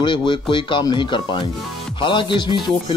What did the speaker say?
जुड़े हुए कोई काम नहीं कर पाएंगे। हालांकि इस बीच वो।